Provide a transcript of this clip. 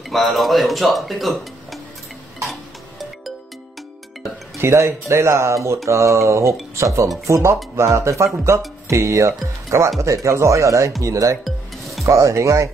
Mà nó có thể hỗ trợ tích cực. Thì đây là một hộp sản phẩm full box và Tân Phát cung cấp. Thì các bạn có thể theo dõi ở đây, nhìn ở đây, các bạn có thể thấy ngay.